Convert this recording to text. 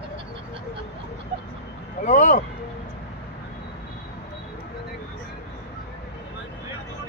Hello.